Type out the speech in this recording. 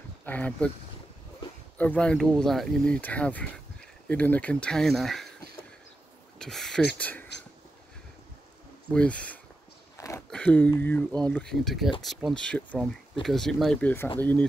But around all that, you need to have it in a container to fit with who you are looking to get sponsorship from, because it may be the fact that you need